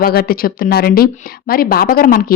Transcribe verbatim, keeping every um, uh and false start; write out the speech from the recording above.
బాబాగారితో చెప్తున్నారండి. మరి బాబాగారు మనకి.